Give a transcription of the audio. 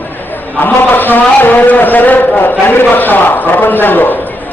అమ్మ పక్షమా ఎవరైనా సరే తండ్రి పక్షమా ప్రపంచంలో?